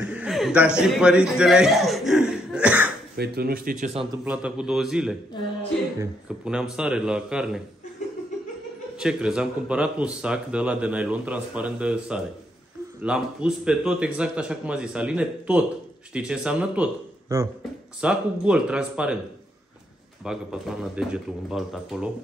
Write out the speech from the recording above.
Dar și părintele. Păi tu nu știi ce s-a întâmplat acum 2 zile? Ce? Că puneam sare la carne. Ce crezi? Am cumpărat un sac de ăla de nylon transparent de sare. L-am pus pe tot exact așa cum a zis Aline, tot. Știi ce înseamnă tot? Da. Sacul gol, transparent. Bagă patroana degetul în balt acolo.